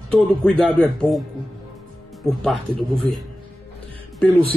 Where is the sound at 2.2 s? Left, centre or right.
Centre.